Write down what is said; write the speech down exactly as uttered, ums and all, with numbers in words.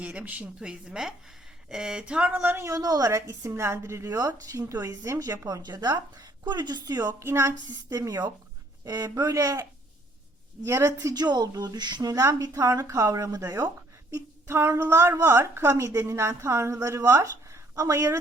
Diyelim Şintoizme. E, tanrıların yolu olarak isimlendiriliyor Şintoizm Japonca'da. Kurucusu yok, inanç sistemi yok. E, böyle yaratıcı olduğu düşünülen bir tanrı kavramı da yok. Bir tanrılar var, kami denilen tanrıları var ama yaratıcı.